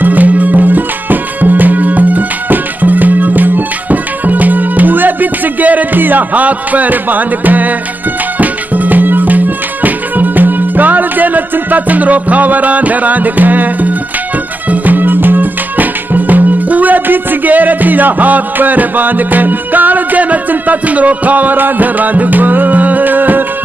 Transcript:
कुएं बिच गेर दिया हाथ पैर बांध के, कालजे न चिंता चंद्रो खावा रांध रांध के। कुएं बिच गेर दिया हाथ पैर बांध के, कालजे न चिंता चंद्रो खावा रांध रांध के।